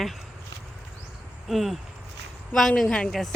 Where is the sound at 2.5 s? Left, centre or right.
Centre.